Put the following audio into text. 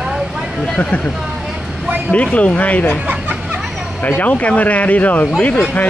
Biết luôn hay rồi. Lại giấu camera đi rồi cũng biết được hay.